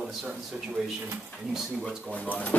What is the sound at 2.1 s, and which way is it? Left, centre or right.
Speech, left.